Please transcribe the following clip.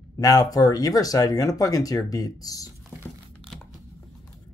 Now for either side, you're going to plug into your Beats.